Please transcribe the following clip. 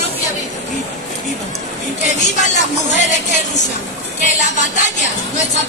Propia vida. Que vivan las mujeres que luchan, que la batalla no está.